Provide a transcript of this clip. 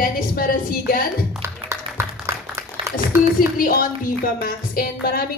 Dennis Marasigan. Exclusively on Viva Max. And maraming